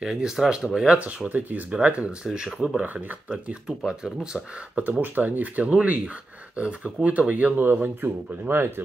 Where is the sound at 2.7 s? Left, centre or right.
Right.